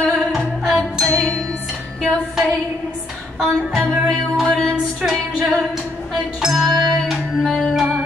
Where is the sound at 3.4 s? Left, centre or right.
Centre.